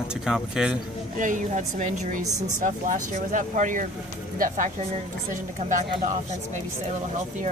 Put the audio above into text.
Not too complicated. I know you had some injuries and stuff last year. Was that part of your, did that factor in your decision to come back onto offense, maybe stay a little healthier?